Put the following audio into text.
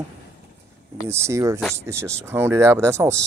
You can see where it's just honed it out, but that's all